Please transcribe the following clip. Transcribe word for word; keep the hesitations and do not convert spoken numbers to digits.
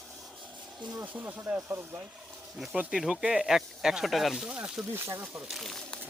পনেরো ষোলোশো টাকা খরচ যায়। মানে প্রতি ঢুকে এক একশো টাকার। একশো বিশ টাকা খরচ করে।